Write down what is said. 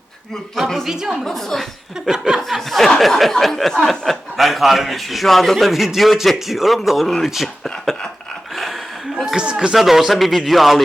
Ha, bu video muydu? Ben kahvemi içiyorum. Şu anda da video çekiyorum da onun için. Kısa da olsa bir video alayım.